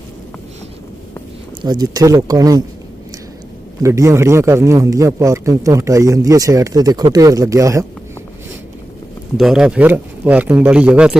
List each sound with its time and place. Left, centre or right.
1.6 s a man's voice: centre
3.8 s a man's voice: centre
9.4 s speech: centre